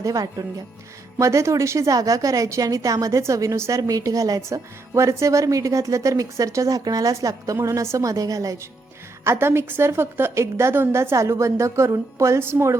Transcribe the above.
वाटून घ्या. मध्ये थोडीशी जागा करायची आणि त्यामध्ये चवीनुसार मीठ घालायचं. वरचेवर मीठ घातलं तर मिक्सरच्या झाकणालाच लागतं, म्हणून असं मध्ये घालायचे. आता मिक्सर फक्त एकदा दोनदा चालू बंद करून पल्स मोड.